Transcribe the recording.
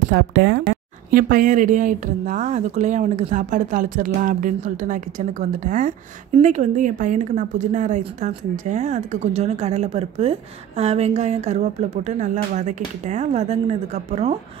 சாப்பிட்டேன். என் பையன் ரெடி ஆகிட்டு இருந்தான். அதுக்குள்ளேயே அவனுக்கு சாப்பாடு தாளிச்சிடலாம் அப்படின்னு சொல்லிட்டு நான் கிச்சனுக்கு வந்துட்டேன். இன்றைக்கி வந்து என் பையனுக்கு நான் புதினா ரைஸ் தான் செஞ்சேன். அதுக்கு கொஞ்சோண்டு கடலைப்பருப்பு, வெங்காயம், கருவேப்பிலை போட்டு நல்லா வதக்கிக்கிட்டேன். வதங்கினதுக்கப்புறம்.